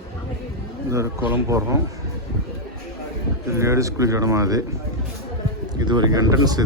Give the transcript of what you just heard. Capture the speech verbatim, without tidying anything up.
இந்த ஒரு குளம் போடுறோம். இது லேடிஸ் குளிக்கிற இடமா இது. இது ஒரு என்ட்ரன்ஸ்.